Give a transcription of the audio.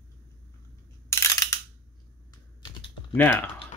Now,